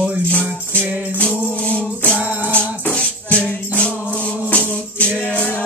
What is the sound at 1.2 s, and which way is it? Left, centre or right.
Music, left.